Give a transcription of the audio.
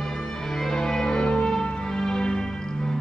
(no speech)